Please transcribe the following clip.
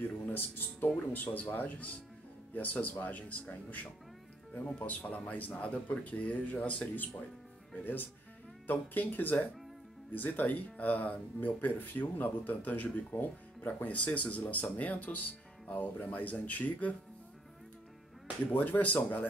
Pirunas estouram suas vagens e essas vagens caem no chão. Eu não posso falar mais nada porque já seria spoiler, beleza? Então quem quiser, visita aí meu perfil na Butantan Gibicon para conhecer esses lançamentos, a obra mais antiga. E boa diversão, galera!